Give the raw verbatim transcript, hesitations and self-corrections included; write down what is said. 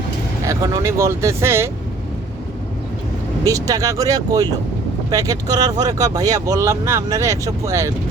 এখন উনি বলতেছে বিশ টাকা করিয়া কইল, প্যাকেট করার পরে কয় ভাইয়া বললাম না আপনারা একশো।